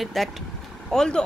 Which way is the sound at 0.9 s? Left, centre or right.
Centre.